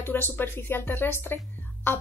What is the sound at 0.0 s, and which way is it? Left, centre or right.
A woman's voice, left.